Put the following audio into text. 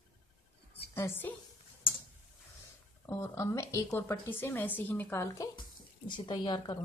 ऐसे। और अब मैं एक और पट्टी से मैं ऐसे ही निकाल के इसे तैयार करूँगी।